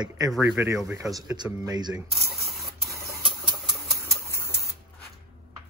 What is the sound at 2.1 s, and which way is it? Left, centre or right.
Spray, centre.